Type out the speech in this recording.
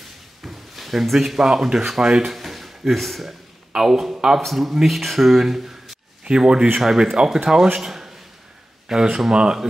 Denn sichtbar und der Spalt ist auch absolut nicht schön. Hier wurde die Scheibe jetzt auch getauscht. Das ist schon mal